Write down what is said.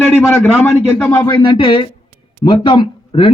మన గ్రామానికి ఎంత మాఫ్ అయిందంటే మొత్తం.